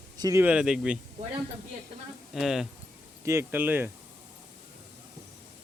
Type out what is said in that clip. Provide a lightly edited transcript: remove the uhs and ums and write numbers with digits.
সিঁড়ি বেড়ে দেখবি। হ্যাঁ, তুই একটা লয়ে।